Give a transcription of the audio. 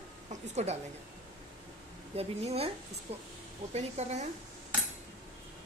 हम इसको डालेंगे। ये अभी न्यू है, इसको ओपन ही कर रहे हैं।